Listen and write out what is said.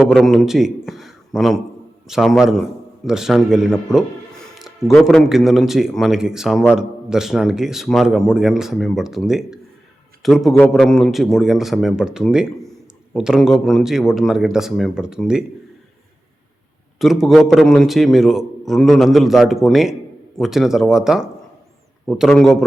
గోపురం నుంచి మనం స్వామివారి దర్శనానికి వెళ్ళినప్పుడు గోపురం కింద నుంచి మనకి స్వామివారి దర్శనానికి సుమారుగా 3 గంటల సమయం పడుతుంది. తూర్పు గోపురం నుంచి 3 గంటల సమయం పడుతుంది. ఉత్తరం గోపురం నుంచి 1.5 గంటల సమయం పడుతుంది. తూర్పు గోపురం నుంచి మీరు 2 నందులు దాటుకొని వచ్చిన తర్వాత ఉత్తరం గోపురం.